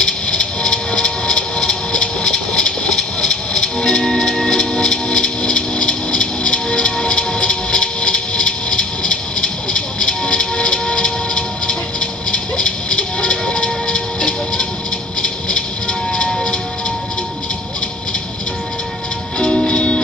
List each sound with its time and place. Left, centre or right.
0.0 s music: centre
19.3 s music: centre